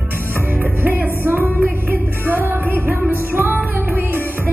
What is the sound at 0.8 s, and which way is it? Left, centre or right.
Music, right.